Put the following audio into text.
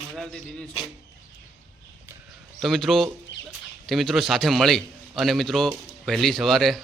તો મિત્રો, તે મિત્રો સાથે મળી અને મિત્રો વહેલી સવારે.